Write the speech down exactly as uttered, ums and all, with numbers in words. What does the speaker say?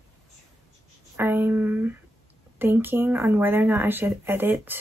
I'm thinking on whether or not I should edit.